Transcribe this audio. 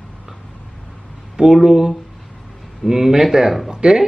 meter. Oke.